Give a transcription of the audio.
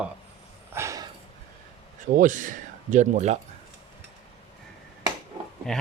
โอ้ย เยินหมดแล้ว